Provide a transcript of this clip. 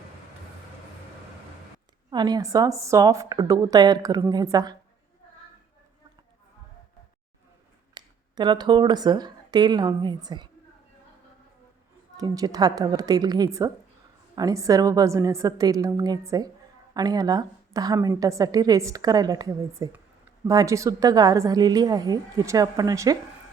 आणि असा सॉफ्ट डो तयार करून घ्यायचा. त्याला थोडंसं तेल लावून घ्यायचं आहे. किंचित हातावर तेल घ्यायचं आणि सर्व बाजूने असं तेल लावून घ्यायचं आहे आणि याला 10 मिनटासाठी रेस्ट करायला ठेवायचं आहे. भाजीसुद्धा गार झालेली आहे. तिचे आपण असे